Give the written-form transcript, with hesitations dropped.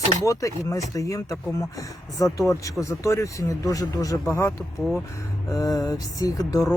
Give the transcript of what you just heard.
Субота, і ми стоїмо в такому заторчику. Заторів сьогодні дуже-дуже багато по всіх дорогах.